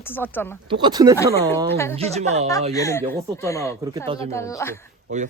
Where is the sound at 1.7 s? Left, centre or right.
Centre.